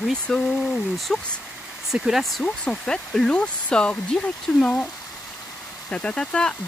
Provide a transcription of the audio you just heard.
Ruisseau ou une source, c'est que la source, en fait, l'eau sort directement ta, ta, ta, ta,